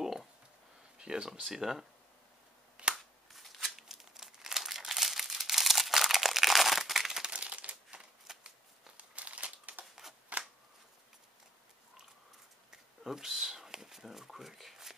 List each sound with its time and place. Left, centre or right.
0.0 s a sound: centre
0.9 s speech: right
1.5 s speech: centre
2.9 s crumpling: centre
7.2 s crumpling: right
8.3 s scissors: centre
8.9 s crumpling: right
10.3 s shuffling cards: right
12.7 s a sound: centre